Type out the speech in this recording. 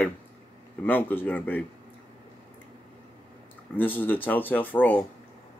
The milk is going to be. And this is the telltale for all.